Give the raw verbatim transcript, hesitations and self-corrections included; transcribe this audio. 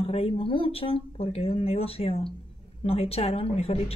Reímos mucho porque de un negocio nos echaron, mejor dicho.